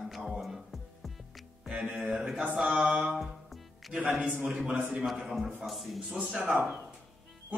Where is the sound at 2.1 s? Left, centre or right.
Centre.